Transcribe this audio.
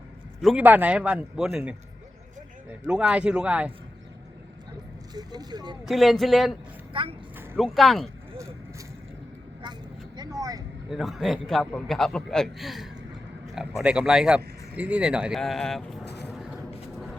ลุงอยู่บ้านไหนบ้านบัวหนึ่งเนี่ย ลุงอายชื่อลุงอาย ชื่อเลนชื่อเลน กั้ง ลุงกั้ง กั้งน้อย น้อยๆครับผมครับ ครับพอได้กำไรครับนิดๆหน่อยๆครับ